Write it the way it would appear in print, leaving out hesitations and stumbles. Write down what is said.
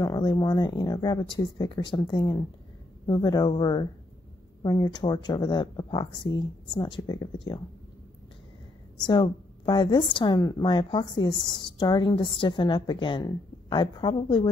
Don't really want it, you know, grab a toothpick or something and move it over, run your torch over the epoxy. It's not too big of a deal. So by this time, my epoxy is starting to stiffen up again. I probably would